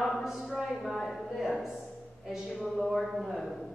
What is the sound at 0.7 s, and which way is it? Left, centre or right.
Speech, centre.